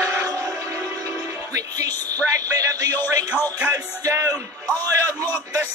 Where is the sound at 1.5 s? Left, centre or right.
Right.